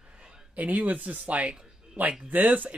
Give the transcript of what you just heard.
And he was just like this.